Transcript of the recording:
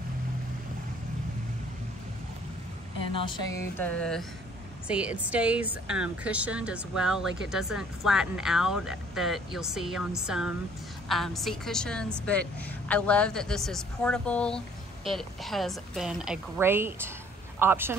And I'll show you the, see, it stays cushioned as well. Like it doesn't flatten out that you'll see on some seat cushions, but I love that this is portable. It has been a great option.